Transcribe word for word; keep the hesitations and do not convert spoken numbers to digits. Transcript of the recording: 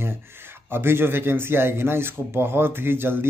हैं। अभी जो वैकेंसी आएगी ना, इसको बहुत ही जल्दी।